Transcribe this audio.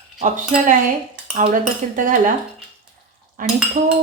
Optional आहे, आवडत असेल तर घाला. आणि थोडं.